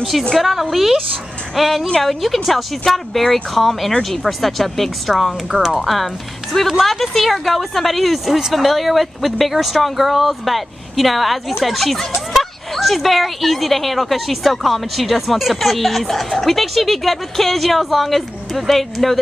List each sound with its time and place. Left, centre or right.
0.4 s speech: centre